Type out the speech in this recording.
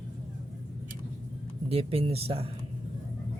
Depensa.